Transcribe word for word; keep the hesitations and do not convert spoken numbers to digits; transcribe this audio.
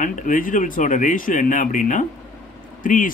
And வெஜிடபிள்ஸோட ratio என்ன அப்படின்னா three.